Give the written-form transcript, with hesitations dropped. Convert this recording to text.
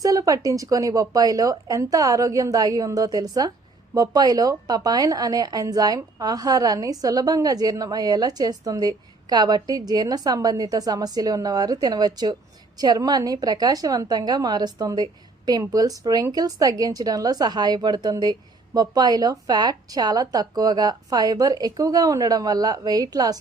అస్సలు పట్టించుకొని బొప్పాయిలో ఎంత ఆరోగ్యం దాగి ఉందో తెలుసా? బొప్పాయిలో పపాయిన్ అనే ఎంజైమ్ ఆహారాన్ని సులభంగా జీర్ణమయ్యేలా చేస్తుంది. కాబట్టి జీర్ణ సంబంధిత సమస్యలు ఉన్నవారు తినవచ్చు. చర్మాన్ని ప్రకాశవంతంగా మారుస్తుంది. పింపుల్స్, రింకిల్స్ తగ్గించడంలో సహాయపడుతుంది. బొప్పాయిలో ఫ్యాట్ చాలా తక్కువగా, ఫైబర్ ఎక్కువగా ఉండడం వల్ల వెయిట్ లాస్.